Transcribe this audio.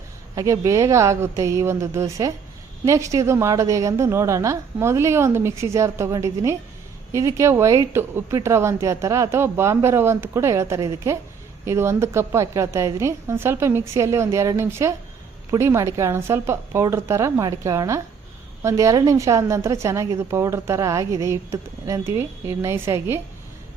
ಹಾಗೆ ಬೇಗ ಆಗುತ್ತೆ ಈ ಒಂದು ದೋಸೆ. ನೆಕ್ಸ್ಟ್ ಇದು ಮಾಡೋದು ಹೇಗೆಂದು ನೋಡೋಣ. ಮೊದಲಿಗೆ ಒಂದು ಮಿಕ್ಸಿ ಜಾರ್ ತೊಗೊಂಡಿದ್ದೀನಿ. ಇದಕ್ಕೆ ವೈಟ್ ಉಪ್ಪಿಟ್ಟು ರವೆ ಅಂತ ಹೇಳ್ತಾರೆ ಅಥವಾ ಬಾಂಬೆ ರವೆ ಅಂತ ಕೂಡ ಹೇಳ್ತಾರೆ ಇದಕ್ಕೆ. ಇದು ಒಂದು ಕಪ್ ಹಾಕ್ಕೊಳ್ತಾ ಇದ್ದೀನಿ. ಒಂದು ಸ್ವಲ್ಪ ಮಿಕ್ಸಿಯಲ್ಲಿ ಒಂದು 2 ನಿಮಿಷ ಪುಡಿ ಮಾಡ್ಕೊಳ್ಳೋಣ, ಸ್ವಲ್ಪ ಪೌಡ್ರ್ ಥರ ಮಾಡ್ಕೊಳ್ಳೋಣ. ಒಂದು 2 ನಿಮಿಷ ಆದ ನಂತರ ಚೆನ್ನಾಗಿ ಇದು ಪೌಡ್ರ್ ಥರ ಆಗಿದೆ. ಹಿಟ್ಟು ಅಂತೀವಿ ನೈಸಾಗಿ.